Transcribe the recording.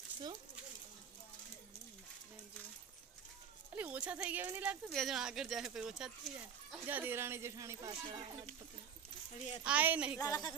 શું અલી, ઓછા થઈ ગયા એવું નહીં લાગતું? બે જણ આગળ જાય પછી ઓછા જ થઈ જાય. જા, દેરાણી જેઠાણી પાછળ આવે, હાથ પકડે. આ એ નહીં કરે.